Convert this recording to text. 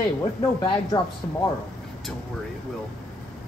Hey, what if no bag drops tomorrow? Don't worry, it will.